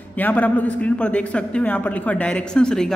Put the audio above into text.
यहाँ पर आप लोग स्क्रीन पर देख सकते हो, यहाँ पर लिखा है डायरेक्शंस।